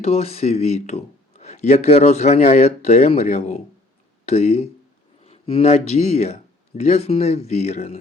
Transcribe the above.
Світу, яке розганяє темряву, ти надія для зневірених.